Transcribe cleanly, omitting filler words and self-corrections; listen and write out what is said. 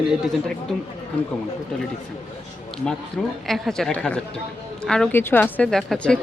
এই ডিজাইনটা একদম uncommon, totally different, মাত্র 1000 টাকা। 1000 টাকা। আরও কিছু আছে দেখাচ্ছি।